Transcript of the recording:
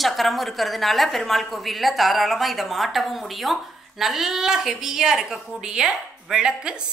சக்கரமும் இருக்கிறதுனால பெருமாள் கோவிலில் தாராளமாக இதை மாட்டவும் முடியும். நல்லா ஹெவியாக இருக்கக்கூடிய விளக்கு.